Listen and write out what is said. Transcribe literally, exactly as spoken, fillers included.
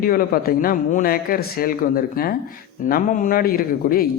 வீடியோவில் பார்த்தீங்கன்னா மூணு ஏக்கர் சேலுக்கு வந்திருக்குங்க. நம்ம முன்னாடி இருக்கக்கூடிய.